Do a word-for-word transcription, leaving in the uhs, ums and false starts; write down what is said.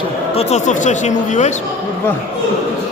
To co, co wcześniej mówiłeś? Kurwa.